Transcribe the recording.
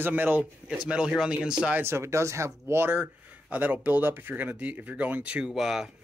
It's metal here on the inside, so if it does have water, that'll build up if you're going to.